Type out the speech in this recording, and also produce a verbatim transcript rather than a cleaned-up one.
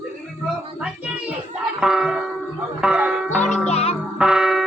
செல்கின்றோம். வஞ்சனையை சாட்டிவிடுகிறோம். போனீங்க.